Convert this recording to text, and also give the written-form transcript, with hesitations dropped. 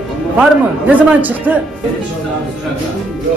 Var mı? Ne zaman çıktı?